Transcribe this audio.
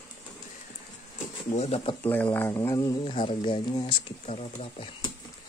Gue dapat lelangan nih, harganya sekitar berapa ya?